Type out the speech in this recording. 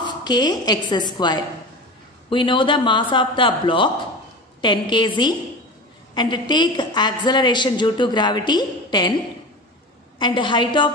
Kx square. We know the mass of the block 10 kg and take acceleration due to gravity 10 and height of